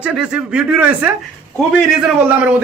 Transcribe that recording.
Recipe beauty রয়েছে, খুবই reasonable দামের মধ্যে।